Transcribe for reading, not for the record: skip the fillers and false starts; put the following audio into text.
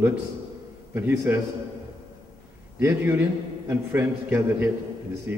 Lutz, but he says, "Dear Julian and friends gathered here this